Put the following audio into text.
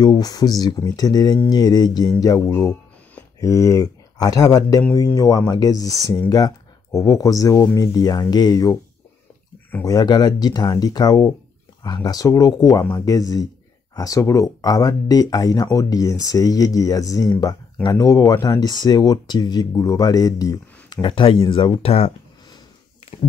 Byobufuzi ku mitendera ennyo era egy'enjawulo. Ate abadde nnyo w'amagezi singa oba okozeewo media ng'eyo ng'oyagala gitandikawo, ng'asobola okuwa amagezi, asobola abadde alina audience eyiye gye yazimba, nga n'oba watandiseewo TV ggulo oba leediyo nga tayinza buta.